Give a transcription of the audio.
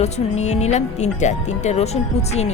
রসুন নিয়ে নিলাম তিনটা রসুন কুচিয়ে।